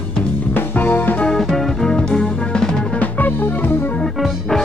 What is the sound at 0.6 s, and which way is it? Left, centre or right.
Music, left.